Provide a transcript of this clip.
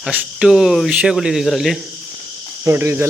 ಅಷ್ಟು ವಿಷಯಗಳಿದೆ ಇದರಲ್ಲಿ ನೋಡ್ರಿ. ಇದೆಲ್ಲ.